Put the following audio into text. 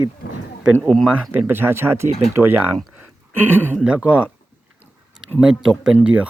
เป็นอุมมะห์เป็นประชาชาติที่เป็นตัวอย่าง แล้วก็ ไม่ตกเป็นเหยื่อ